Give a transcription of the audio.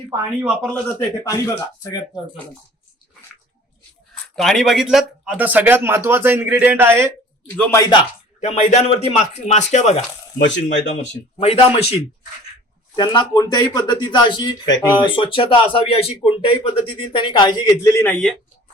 पाणी वापरलं जातंय ते पाणी बघा. सगळ्यात प्रथम पाणी बघितलं. आता सगळ्यात महत्वाचा इन्ग्रेडियंट आहे जो मैदा. त्या मैदानवरती मासक्या बघा. मशीन, मैदा मशीन. मैदा मशीन. त्यांना कोणत्याही पद्धतीचा अशी Packing नाही. स्वच्छता असावी अशी कोणत्याही पद्धतीतील त्यांनी काळजी घेतलेली नाहीये.